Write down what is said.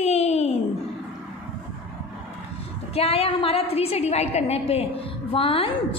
तो क्या आया हमारा 3 से डिवाइड करने पे? 1।